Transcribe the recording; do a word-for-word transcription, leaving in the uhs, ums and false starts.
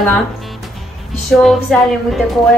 Еще взяли мы такое.